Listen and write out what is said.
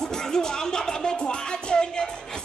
Upenyu hwangu abamogo atenge.